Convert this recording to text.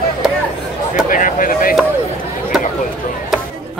Good thing I play the bass. Good thing I play the drums.